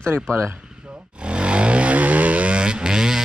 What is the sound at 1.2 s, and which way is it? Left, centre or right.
Vehicle, right.